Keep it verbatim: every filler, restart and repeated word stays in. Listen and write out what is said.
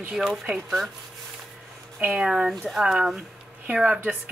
Geo paper. And um, here I've just